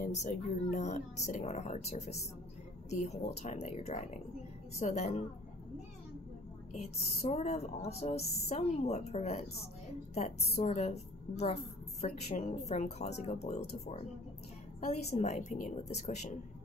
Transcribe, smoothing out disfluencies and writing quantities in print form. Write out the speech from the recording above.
So you're not sitting on a hard surface the whole time that you're driving. So then it sort of also somewhat prevents that sort of rough friction from causing a boil to form, at least in my opinion with this cushion.